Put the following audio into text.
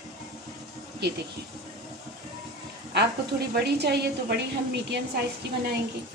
ये देखिए, आपको थोड़ी बड़ी चाहिए तो बड़ी, हम मीडियम साइज़ की बनाएंगे।